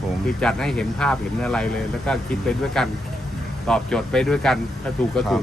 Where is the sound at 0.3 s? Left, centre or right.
Centre.